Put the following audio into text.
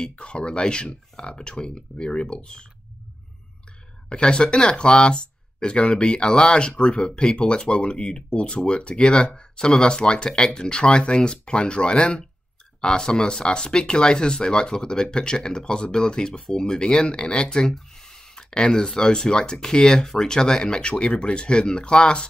Correlation between variables. Okay, so in our class, there's going to be a large group of people. That's why we want you all to work together. Some of us like to act and try things, plunge right in. Some of us are speculators. They like to look at the big picture and the possibilities before moving in and acting. And there's those who like to care for each other and make sure everybody's heard in the class.